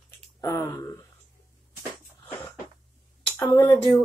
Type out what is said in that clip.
I'm gonna do